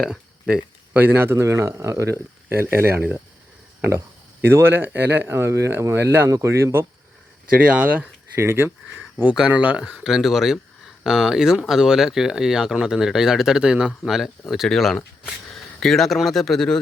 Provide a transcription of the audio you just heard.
ദേ ഇപ്പോൾ ഇതിനകത്തുനിന്ന് വീണ ഒരു ഇലയാണിത്, കണ്ടോ? ഇതുപോലെ ഇല എല്ലാം അങ്ങ് കൊഴിയുമ്പം ചെടി ആകെ ക്ഷീണിക്കും, പൂക്കാനുള്ള ട്രെൻഡ് കുറയും. ഇതും അതുപോലെ ഈ ആക്രമണത്തെ നേരിട്ട. ഇത് അടുത്തടുത്ത് നിന്ന 4 ചെടികളാണ്. കീടാക്രമണത്തെ പ്രതിരോധ.